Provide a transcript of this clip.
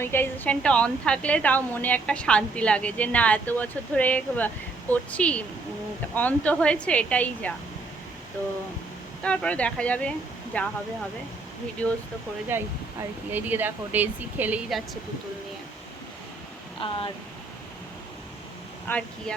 মনিটাইজেশানটা on থাকলে তাও মনে একটা শান্তি লাগে যে না, এত বছর ধরে করছি, অন তো হয়েছে, এটাই যা। তো তারপরে দেখা যাবে, যা হবে হবে, ভিডিওস তো করে যাই আর কি। এইদিকে দেখো ডেজি খেলেই যাচ্ছে পুতুল নিয়ে। আর আর কি।